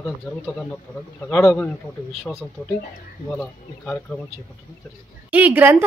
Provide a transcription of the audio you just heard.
జరుగుతుందన్న ప్రగాఢమైనటువంటి విశ్వాసంతో ఇవాళ ఈ కార్యక్రమం చేపట్టడం జరిగింది. ఈ గ్రంథ.